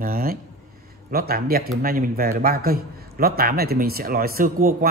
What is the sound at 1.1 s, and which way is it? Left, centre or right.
A man's voice, right.